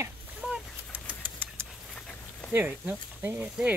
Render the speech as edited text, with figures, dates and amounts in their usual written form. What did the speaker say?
Come on. There, no, there.